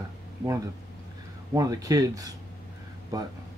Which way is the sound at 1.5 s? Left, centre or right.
Centre.